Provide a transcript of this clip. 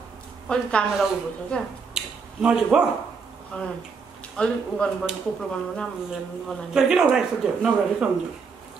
अलिक क्यामेरा उ भएछ क्या। नजिक भयो। अलिक उ गर्नुपर्ने, कोप्रो बनाउनु। तर किन उठाएको त्यो? नउठाएको त हुन्छ।